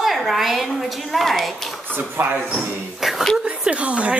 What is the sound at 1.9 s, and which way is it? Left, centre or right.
Speech, right.